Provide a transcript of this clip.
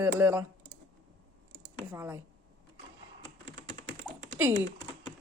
Wywalaj. Ty!